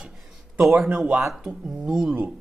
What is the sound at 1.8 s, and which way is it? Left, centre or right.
Speech, centre.